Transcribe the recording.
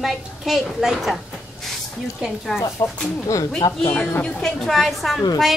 Make cake later. You can try. With you, you can try some.